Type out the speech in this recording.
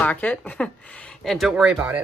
Pocket and don't worry about it.